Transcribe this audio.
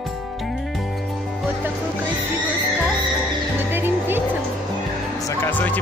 Вот такую красивую сказку мы дарим детям. Заказывайте.